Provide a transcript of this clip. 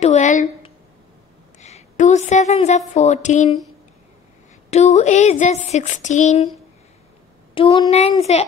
12, 2 sevens are 14, 2 eights are 16, 2 nines are